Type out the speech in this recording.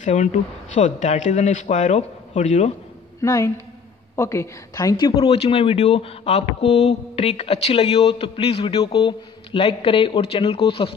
72. So that is an square of 409. Okay, thank you for watching my video. आपको trick अच्छी लगी हो तो प्लीज़ वीडियो को लाइक करें और चैनल को सब्सक्राइब।